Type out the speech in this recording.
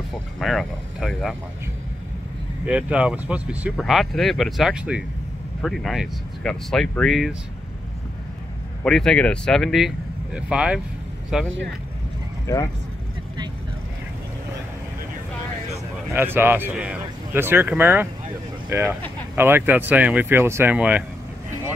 Beautiful Camaro though, I'll tell you that much. It was supposed to be super hot today, but it's actually pretty nice. It's got a slight breeze. What do you think it is? 75? 70? Sure. Yeah? It's nice though. That's awesome. This your Camaro? Yes, sir. Yeah. I like that saying. We feel the same way.